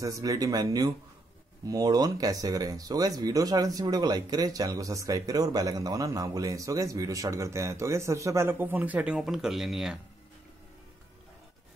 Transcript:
Accessibility menu mode on कैसे करें। So guys video start करने से वीडियो को लाइक करें, चैनल को सब्सक्राइब करें और बेल आइकन दबाना ना भूलें। So guys video start करते हैं। तो गाइस सबसे पहले आपको फोन की सेटिंग ओपन कर लेनी है।